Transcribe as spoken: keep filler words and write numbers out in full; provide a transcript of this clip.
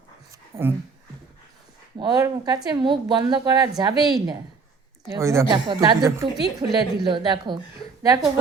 ওর কাছে মুখ বন্ধ করা যাবেই না। ওই দেখো, দেখো দাদুর টুপি খুলে দিল, দেখো দেখো।